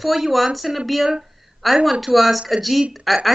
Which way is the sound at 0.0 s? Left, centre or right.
Centre.